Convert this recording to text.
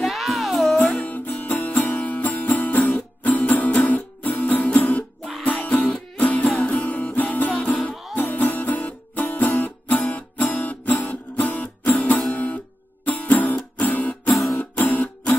Lord, why did you leave us to fend for our own?